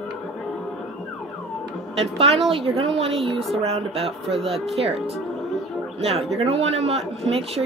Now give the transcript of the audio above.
And finally, you're going to want to use the roundabout for the carrot. Now, you're going to want to make sure